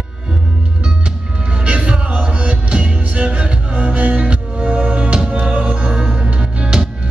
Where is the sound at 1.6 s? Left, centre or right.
Right.